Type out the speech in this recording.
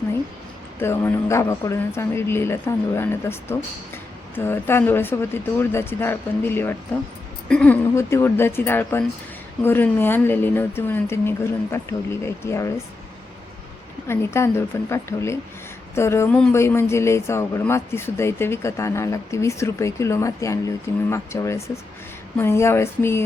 नाही. तर म्हणून गावाकडूनच आम्ही इडलीला तांदूळ आणत असतो. तर तांदूळासोबत इथं उडदाची डाळ पण दिली वाटतं. होती उडदाची डाळ, पण घरून मी आणलेली नव्हती म्हणून त्यांनी घरून पाठवली काय की यावेळेस, आणि तांदूळ पण पाठवले. तर मुंबई म्हणजे लईच अवघड. मातीसुद्धा इथे विकत आणावं लागते. 20 रुपये किलो माती आणली होती मी मागच्या वेळेसच, म्हणून यावेळेस मी.